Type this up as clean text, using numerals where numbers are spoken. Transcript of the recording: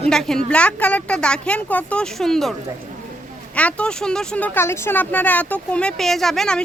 দেখেন ব্ল্যাক কালারটা দেখেন কত সুন্দর, এত সুন্দর সুন্দর কালেকশন আপনারা এত কমে পেয়ে যাবেন। আমি